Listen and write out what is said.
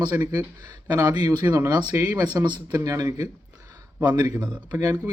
എനിക്ക് ഞാൻ ആദ്യം യൂസ് ചെയ്യുന്നുണ്ട്. ആ സെയിം SMS തന്നെയാണ് എനിക്ക് വന്നിരിക്കുന്നത്. അപ്പം ഞാൻ എനിക്ക്.